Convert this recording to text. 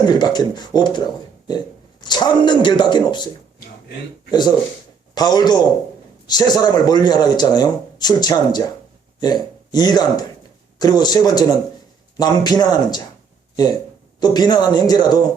길밖에 없더라고요. 예. 참는 길밖에 없어요. 그래서 바울도 세 사람을 멀리하라 했잖아요. 술 취하는 자, 예. 이단들. 그리고 세 번째는 남 비난하는 자. 예. 또 비난하는 형제라도.